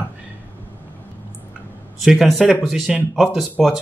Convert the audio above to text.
So you can set the position of the spot.